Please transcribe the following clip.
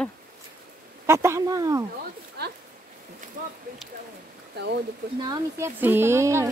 Katana. No, mi sí.